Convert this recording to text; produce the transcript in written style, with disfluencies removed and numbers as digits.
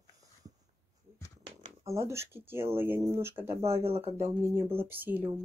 Оладушки делала, я немножко добавила, когда у меня не было псилиума.